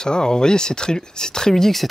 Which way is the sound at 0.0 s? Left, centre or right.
Centre.